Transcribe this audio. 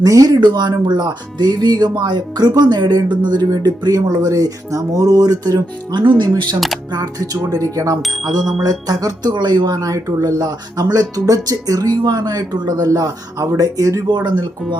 നേരിടുവാനുമുള്ള ദൈവികമായ കൃപ നേടേണ്ടുന്നതിന് വേണ്ടി പ്രിയമുള്ളവരെ, നാം ഓരോരുത്തരും അനുനിമിഷം പ്രാർത്ഥിച്ചുകൊണ്ടിരിക്കണം. അത് നമ്മളെ തകർത്തു കളയുവാനായിട്ടുള്ളല്ല, നമ്മളെ തുടച്ച് എറിയുവാനായിട്ടുള്ളതല്ല. അവിടെ എരിവോടെ നിൽക്കുവാൻ.